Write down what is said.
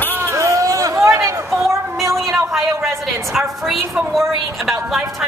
More than 4 million Ohio residents are free from worrying about lifetime